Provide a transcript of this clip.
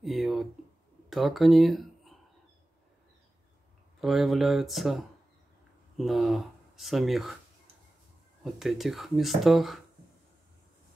И вот так они проявляются на самих вот этих местах.